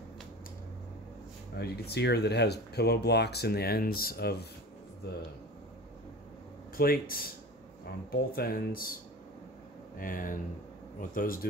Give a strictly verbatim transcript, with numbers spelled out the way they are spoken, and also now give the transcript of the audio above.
Uh, you can see here that it has pillow blocks in the ends of the plates on both ends, and what those do